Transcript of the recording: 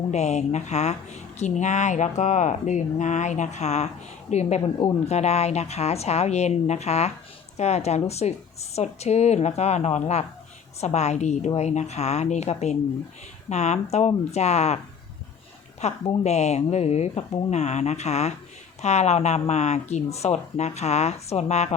แดงนะคะ กินง่ายแล้วก็ดื่มง่ายนะคะ ดื่มแบบอุ่นๆก็ได้นะคะ เช้าเย็นนะคะ ก็จะรู้สึกสดชื่นแล้วก็นอนหลับสบายดีด้วยนะคะ นี่ก็เป็น น้ำต้มจาก ผักบุ้งแดงหรือผักบุ้งนานะคะ ถ้าเรานำมากินสดนะคะ ส่วนมาก